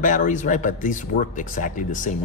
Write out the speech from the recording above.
Batteries, right? But these worked exactly the same.